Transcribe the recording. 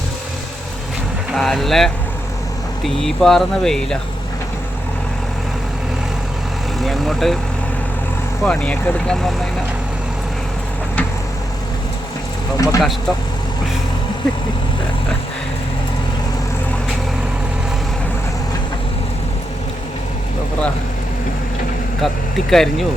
നല്ല തീ പാറുന്ന വെയിലാ. ഇനി അങ്ങോട്ട് പണിയൊക്കെ എടുക്കാൻ പറഞ്ഞു കഴിഞ്ഞാൽ ரொம்ப കഷ്ടം. കത്തിക്കരിഞ്ഞു.